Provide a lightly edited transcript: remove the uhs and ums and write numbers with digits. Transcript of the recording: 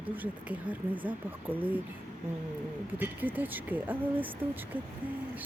Дуже такий гарний запах, коли будуть квіточки, але листочки теж.